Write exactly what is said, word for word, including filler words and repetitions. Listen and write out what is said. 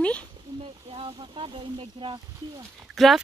Ime, ya avocado imegraftiwa. Graft.